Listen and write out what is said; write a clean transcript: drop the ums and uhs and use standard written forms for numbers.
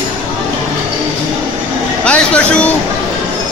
Bye Sparshu.